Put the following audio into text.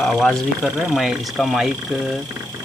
आवाज़ भी कर रहा है। मैं इसका माइक।